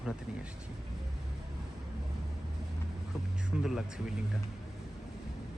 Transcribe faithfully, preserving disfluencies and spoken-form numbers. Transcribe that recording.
ঘোরাতে নিয়ে এসেছি। খুব সুন্দর লাগছে বিল্ডিংটা।